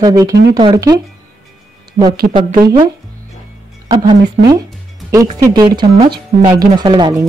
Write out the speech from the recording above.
तो देखेंगे तोड़ के लौकी पक गई है। अब हम इसमें 1 से 1.5 चम्मच मैगी मसाला डालेंगे।